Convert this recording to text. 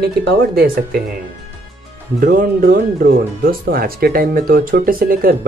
की पावर दे सकते हैं। Drone drone drone. दोस्तों आज के टाइम में तो छोटे से लेकर